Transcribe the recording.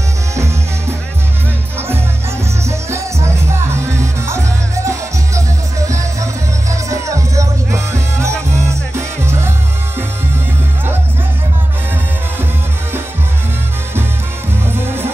Vamos levantando sus celulares arriba. Vamos a prender los foquitos de los celulares. Vamos a levantarlos arriba, que se vea bonito. Chulada. Solo que sea, hermano. Vamos a.